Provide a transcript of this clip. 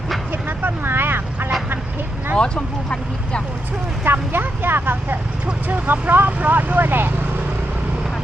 ทิพย์นะต้นไม้อะอะไรพันทิพย์นะ อ๋อชมพูพันทิพย์จ้ะ โอ้ชื่อจำยากยากอะแต่ชื่อเขาเพราะเพราะด้วยแหละ